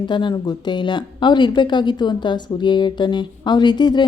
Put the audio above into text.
ಅಂತ ನನಗೆ ಗೊತ್ತೇ ಇಲ್ಲ, ಅವ್ರು ಇರಬೇಕಾಗಿತ್ತು ಅಂತ ಸೂರ್ಯ ಹೇಳ್ತಾನೆ. ಅವ್ರು ಇದ್ದಿದ್ರೆ.